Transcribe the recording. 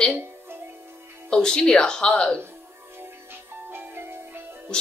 Oh, she need a hug.